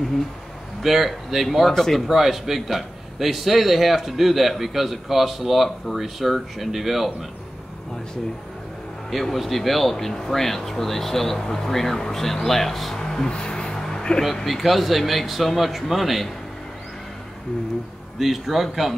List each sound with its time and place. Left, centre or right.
0.8 s a man's voice: centre
9.1 s a man's voice: centre
13.3 s a sound: centre
14.3 s a man's voice: centre
18.2 s a man's voice: centre